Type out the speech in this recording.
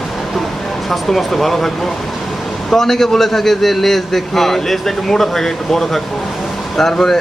একটু স্বাস্থ্য মাস্থ্য ভালো থাকবো। তো অনেকে বলে থাকে যে লেজ দেখে, হ্যাঁ, লেজটা একটু মোটা থাকে, একটু বড় থাকবো। তারপরে।